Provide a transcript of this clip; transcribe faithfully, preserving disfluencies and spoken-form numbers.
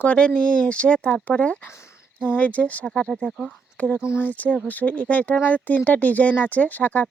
করে নিয়ে এসে তারপরে এই যে শাখাটা দেখো কীরকম হয়েছে। অবশ্যই এটার মাঝে তিনটা ডিজাইন আছে শাখা।